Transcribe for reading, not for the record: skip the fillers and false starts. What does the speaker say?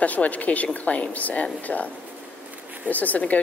Special education claims. And this is a